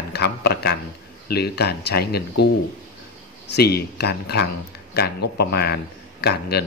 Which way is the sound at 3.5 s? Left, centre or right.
Left.